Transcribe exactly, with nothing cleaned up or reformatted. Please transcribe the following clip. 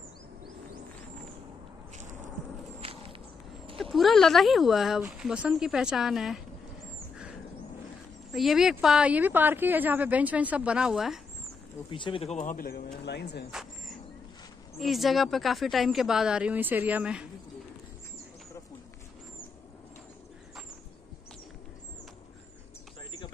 ये पूरा लदा ही हुआ है, अब बसंत की पहचान है। ये भी एक पा, ये भी पार्क ही है जहाँ पे बेंच वेंच सब बना हुआ है। वो पीछे भी देखो, वहाँ भी लगे हुए हैं, लाइंस हैं। इस जगह पे काफी टाइम के बाद आ रही हूँ इस एरिया में। सोसाइटी का।